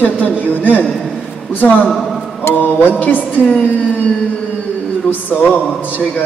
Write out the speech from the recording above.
였던 이유는 우선 원캐스트로서 저희가.